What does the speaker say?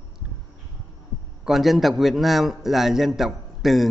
Còn dân tộc Việt Nam là dân tộc từ.